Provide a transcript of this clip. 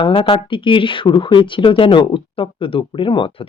বাংলা কার্তিকের শুরু হয়েছিল যেন উত্তপ্ত দুপুরের মধ্য।